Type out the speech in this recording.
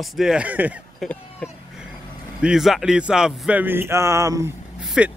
There. These athletes are very fit.